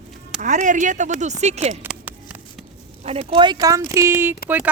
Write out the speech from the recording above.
હારે રીએ તો બધું શીખે અને કોઈ કામથી કોઈ.